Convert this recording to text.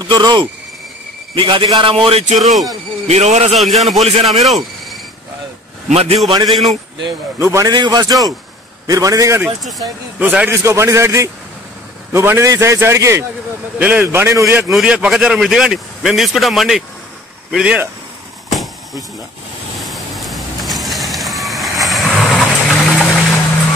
మీకు అధికారం ఎవరు ఇచ్చిర్రు? మీరు ఎవరు అసలు? నిజంగా పోలీసేనా మీరు? మరి దిగు, బండి దిగు. నువ్వు బండి దిగు ఫస్ట్. మీరు బండి దిగండి. నువ్వు సైడ్ తీసుకో, బండి సైడ్ the. నువ్వు బండి దిగి సైడ్కి. లేదు బండి నువ్వు తీయకు, పక్క జర. మీరు దిగండి, మేము తీసుకుంటాం బండి. మీరు దిగ. చూసిందా?